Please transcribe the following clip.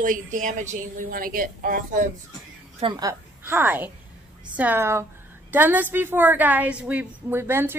Really damaging we want to get off of from up high. So, done this before, guys. We've been through.